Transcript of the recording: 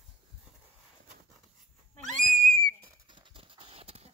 My hands are freezing.